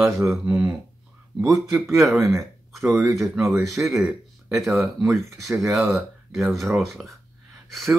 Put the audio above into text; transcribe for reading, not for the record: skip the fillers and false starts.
Муму. Будьте первыми, кто увидит новые серии этого мультсериала для взрослых. Ссылка.